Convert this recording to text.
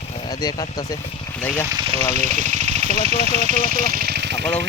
এদিকে কাটতাছে জায়গা চলা লইছে। চলো চলো চলো চলো চলো। আবার।